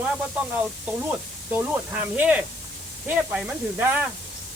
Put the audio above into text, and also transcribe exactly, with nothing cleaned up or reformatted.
ว่าบ่ต้องเอาตัวรูดตัวรูดห้ามเฮ เฮไปมันถึงได้